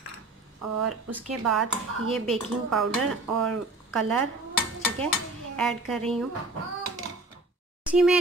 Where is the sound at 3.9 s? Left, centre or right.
Centre.